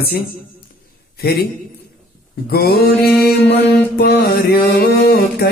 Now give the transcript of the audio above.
फेरि गोरी मन पर्यो।